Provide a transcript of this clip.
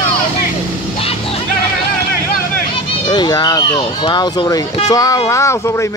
El gato, foul sobre. Foul sobre.